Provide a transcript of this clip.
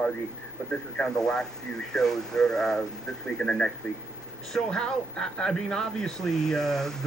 But this is kind of the last few shows this week and then next week. So how, I mean, obviously,